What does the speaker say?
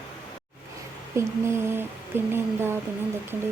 പിന്നെ എന്തൊക്കെയുണ്ട്?